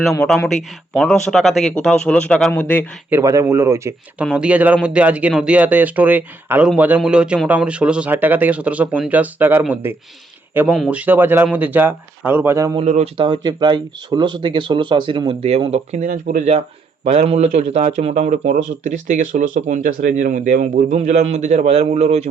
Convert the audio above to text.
মোটামুটি 1500 টাকা থেকে কোথাও 1600 টাকার মধ্যে এর বাজার মূল্য রয়েছে। তো নদিয়া জেলার মধ্যে আজকে নদিয়াতে স্টোরে আলুর বাজার মূল্য হচ্ছে মোটামুটি 1660 টাকা থেকে 1750 টাকার মধ্যে। এবং মুর্শিদাবাদ জেলার মধ্যে যা আলুর বাজার মূল্য রয়েছে তা হচ্ছে প্রায় 1600 থেকে 1680-র মধ্যে। এবং দক্ষিণ দিনাজপুরে যা বাজার মূল্য চলছে তা হচ্ছে মোটামুটি 1530 থেকে 1650 রেঞ্জের মধ্যে। এবং বীরভূম জেলার মধ্যে যার বাজার মূল্য রয়েছে।